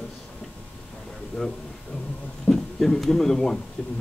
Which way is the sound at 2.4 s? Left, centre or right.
Centre.